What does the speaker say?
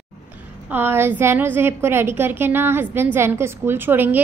और ज़ैन और ज़ुहैब को रेडी करके ना हस्बैंड ज़ैन को स्कूल छोड़ेंगे।